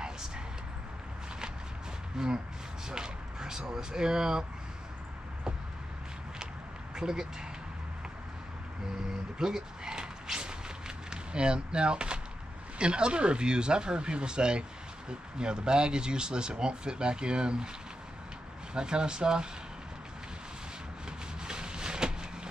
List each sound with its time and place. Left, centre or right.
2.2 s speech: centre
7.0 s speech: centre
9.4 s a sound: right
11.1 s speech: right
18.7 s speech: right
21.4 s a sound: right